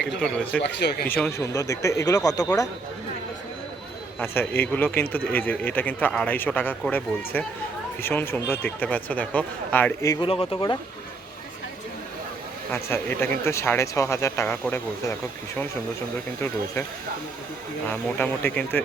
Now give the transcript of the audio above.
কিন্তু রয়েছে, ভীষণ সুন্দর দেখতে। এগুলো কত করে? আচ্ছা, এগুলো কিন্তু এই যে এটা কিন্তু 250 টাকা করে বলছে। ভীষণ সুন্দর দেখতে পাচ্ছ দেখো। আর এইগুলো কত করে? আচ্ছা, এটা কিন্তু 6500 টাকা করে বলছে। দেখো ভীষণ সুন্দর সুন্দর কিন্তু রয়েছে। মোটামুটি কিন্তু।